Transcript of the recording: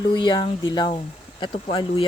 Luyang dilaw. Ito po ay luya.